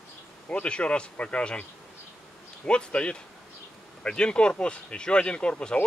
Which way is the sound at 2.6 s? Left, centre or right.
Left.